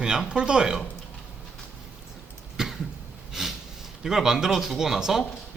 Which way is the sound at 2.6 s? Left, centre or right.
Centre.